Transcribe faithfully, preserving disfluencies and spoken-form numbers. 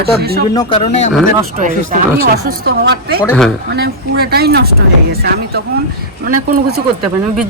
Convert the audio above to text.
এটা বিভিন্ন কারণে আমাদের নষ্ট হয়ে গেছে। আমি অসুস্থ হওয়াতে মানে পুরোটাই নষ্ট হয়ে গেছে। আমি তখন মানে কোনো কিছু করতে পারিনি। আমি।